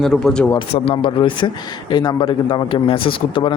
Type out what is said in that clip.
উপর যে WhatsApp number রয়েছে এই নাম্বারে কিন্তু আমাকে মেসেজ করতে পারেন।